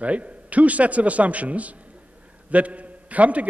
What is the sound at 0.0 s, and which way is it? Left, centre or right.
A man's voice, right.